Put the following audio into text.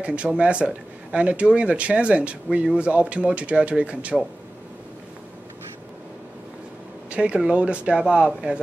Control method, and during the transient, we use optimal trajectory control. Take load step up as